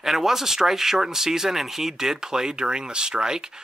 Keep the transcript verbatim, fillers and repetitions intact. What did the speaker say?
And it was a strike-shortened season, and he did play during the strike.